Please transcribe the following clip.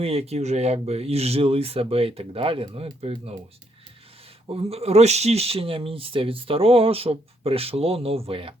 Які вже якби ізжили себе і так далі. Ну, відповідно, ось. Розчищення місця від старого, щоб прийшло нове.